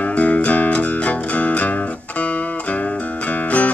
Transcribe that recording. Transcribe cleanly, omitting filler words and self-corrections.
(no speech)